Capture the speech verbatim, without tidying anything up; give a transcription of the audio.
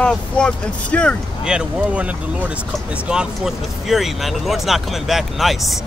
Forth in fury. Yeah, the whirlwind of the Lord is, is gone forth with fury, man. The Lord's not coming back nice.